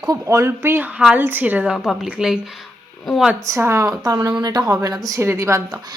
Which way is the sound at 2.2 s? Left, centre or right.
Centre.